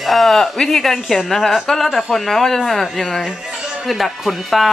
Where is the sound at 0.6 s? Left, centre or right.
Centre.